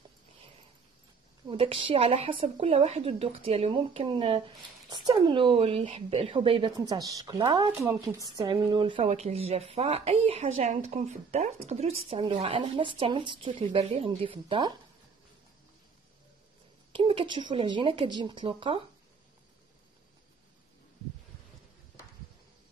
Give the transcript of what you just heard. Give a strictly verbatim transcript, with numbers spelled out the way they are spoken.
وداك الشيء على حسب كل واحد والذوق ديالو. ممكن تستعملوا الحب الحبيبات نتاع الشوكولات، ممكن تستعملوا الفواكه الجافه، اي حاجة عندكم في الدار تقدروا تستعملوها. أنا هنا استعملت التوت البري عندي في الدار. كما كتشوفوا العجينة كتجي مطلوقه.